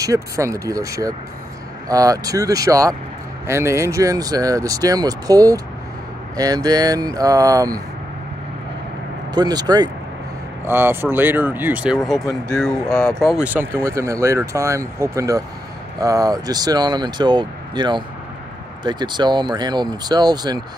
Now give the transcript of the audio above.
Shipped from the dealership to the shop, and the engines, the stem was pulled and then put in this crate for later use. They were hoping to do probably something with them at later time, hoping to just sit on them until, you know, they could sell them or handle them themselves. And